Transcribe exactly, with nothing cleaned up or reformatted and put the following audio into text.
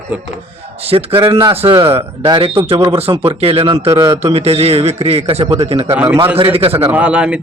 करतो. शेतकऱ्यांना असं डायरेक्ट तुमच्याबरोबर संपर्क केल्यानंतर तुम्ही त्याची विक्री कशा पद्धतीने करणार? माल खरेदी कसा करणार? माल आम्ही.